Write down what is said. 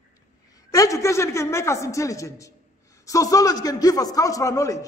Education can make us intelligent. Sociology can give us cultural knowledge.